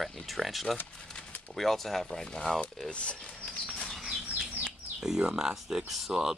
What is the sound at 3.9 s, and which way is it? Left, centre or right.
Bird, centre.